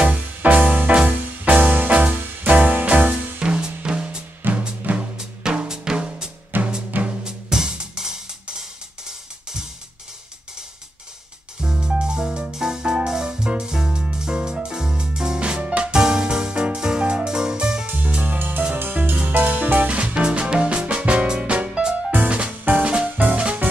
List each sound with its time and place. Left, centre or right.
0.0 s music: right
3.4 s drum: centre
4.4 s music: right
4.9 s drum: right
5.4 s drum: centre
6.5 s drum: right
6.9 s music: right
7.2 s music: centre
11.6 s music: centre
17.8 s music: right